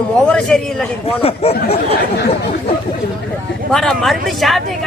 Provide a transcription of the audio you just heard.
மொவர சரியில்லை, நீ போனோம். வாடா மறுபடியும் சாப்பிட்டு.